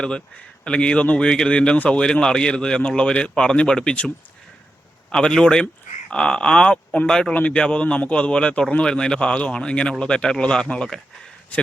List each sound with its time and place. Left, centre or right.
0.6 s speech: left
5.1 s speech: centre